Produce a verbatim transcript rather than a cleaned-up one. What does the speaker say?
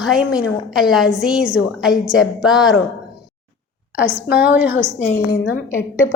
മുഹൈമിനു, അൽ അസീസു, അൽ ജബ്ബാറു. അസ്മാഉൽ ഹുസ്നയിൽ നിന്നും എട്ട്.